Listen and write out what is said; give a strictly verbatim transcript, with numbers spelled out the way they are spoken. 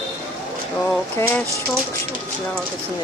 이렇게 슉슉 지나가겠습니다.